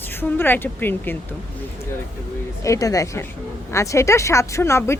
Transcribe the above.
সুন্দর একটা প্রিন্ট কিন্তু। এটা দেখেন। আচ্ছা, এটা 790।